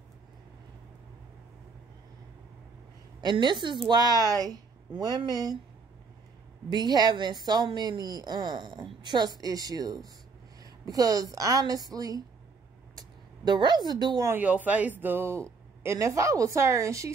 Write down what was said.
And this is why women be having so many trust issues. Because honestly, the residue on your face, dude. And if I was her and she